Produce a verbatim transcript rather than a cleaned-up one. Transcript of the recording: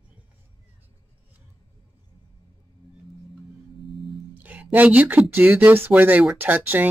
Now you could do this where they were touching.